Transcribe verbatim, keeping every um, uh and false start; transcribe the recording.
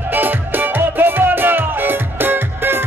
Otobana.